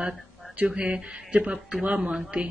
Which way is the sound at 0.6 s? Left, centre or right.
Right.